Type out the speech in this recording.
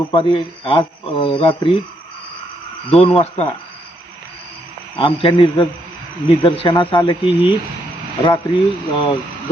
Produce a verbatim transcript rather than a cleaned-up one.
दुपारी आज अ, रात्री दोन वाजता आमच्या निर्द निदर्शनास आलं की ही रात्री अ,